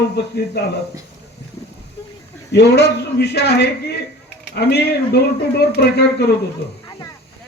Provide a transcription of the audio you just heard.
उपस्थित झालात. एवढाच विषय आहे की आम्ही door to door प्रचार करत होतो.